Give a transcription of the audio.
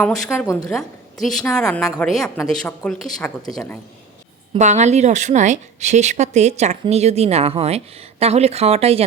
নমস্কার বন্ধুরা, তৃষ্ণা রান্নাঘরে আপনাদের সকলকে স্বাগত জানাই। বাঙালি রসনায় শেষ পাতে চাটনি যদি না হয় তাহলে খাওয়াটাই যেন।